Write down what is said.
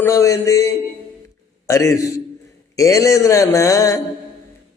ఉన్నావేంది? హరీష్, ఏం లేదు నాన్న.